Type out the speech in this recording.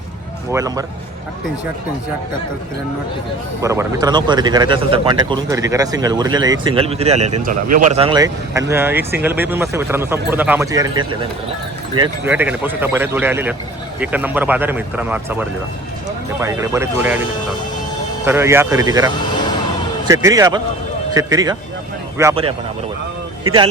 Mobile number? 8888789348. बरोबर. मित्रांनो, खरेदी करायचं असेल तर कॉन्टॅक्ट करून खरेदी करा. सिंगल उरलेला, एक सिंगल विक्री आलेला त्यांचा. व्यवहार चांगला आहे आणि एक सिंगल बैल पण मस्त आहे मित्रांनो. संपूर्ण कामाची गॅरंटी असलेला आहे मित्रांनो. या या ठिकाणी पाहू शकता, बऱ्याच जोड्या आलेल्या आहेत. एक नंबर बाजार आहे मित्रांनो आजचा भरलेला. हे पहा, इकडे बरेच जोड्या आलेले आहेत मित्रांनो. तर या, खरेदी करा. शेतकरी का आपण? शेतकरी का व्यापारी आपण? हा, बरोबर. किती आणले?